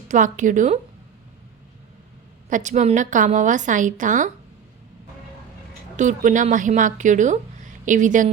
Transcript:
త్వాక్యుడు, పశ్చిమంన కామవ సాయిత, తూర్పున మహిమాఖ్యుడు. ఈ విధంగా.